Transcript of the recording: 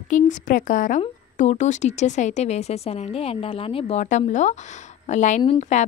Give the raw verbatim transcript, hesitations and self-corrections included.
Markings ప్రకారం two two stitches అయితే వేసేసానండి. And అలానే బాటంలో లైనింగ్ ఫ్యాబ్రిక్.